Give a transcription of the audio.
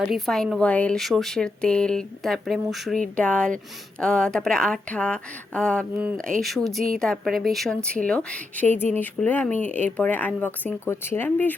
Refine oil, সর্ষের তেল, তারপরে মুসুরির ডাল, তারপরে আটা, এই সুজি, তারপরে বেসন ছিল। সেই জিনিসগুলোই আমি এরপরে আনবক্সিং করছিলাম। বেশ।